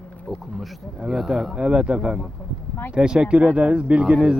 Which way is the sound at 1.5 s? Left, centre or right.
Right.